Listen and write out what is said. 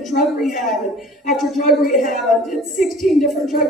Drug rehab, and after drug rehab, I did 16 different drug